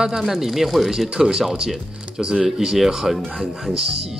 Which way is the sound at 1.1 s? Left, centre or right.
Centre.